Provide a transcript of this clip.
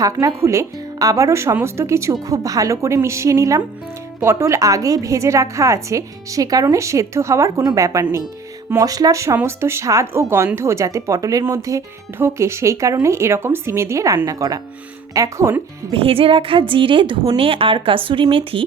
ঢাকনা খুলে আবারও সমস্ত কিছু খুব ভালো করে মিশিয়ে নিলাম। পটল আগেই ভেজে রাখা আছে, সে কারণে সেদ্ধ হওয়ার কোনো ব্যাপার নেই। মশলার সমস্ত স্বাদ ও গন্ধ যাতে পটলের মধ্যে ঢোকে সেই কারণেই এরকম সিমে দিয়ে রান্না করা। এখন ভেজে রাখা জিরে, ধনে আর কাসুরি মেথি।